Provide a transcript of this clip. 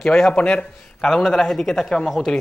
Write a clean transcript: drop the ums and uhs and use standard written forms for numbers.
Aquí vais a poner cada una de las etiquetas que vamos a utilizar.